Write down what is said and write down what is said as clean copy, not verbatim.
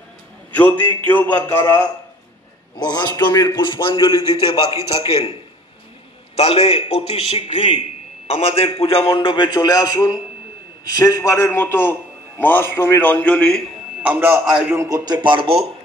যদি কেউ বা কারা মহাষ্টমীর পুষ্পাঞ্জলি দিতে বাকি থাকেন, তাহলে অতি শীঘ্রই আমাদের পূজা মণ্ডপে চলে আসুন। শেষবারের মতো মহাষ্টমীর অঞ্জলি আমরা আয়োজন করতে পারবো।